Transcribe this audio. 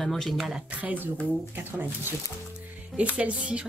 Vraiment génial à 13,90 € je crois. Et celle-ci, je crois.